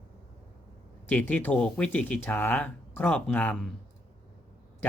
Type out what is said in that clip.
จิตที่ถูกวิจิกิจฉาครอบงำ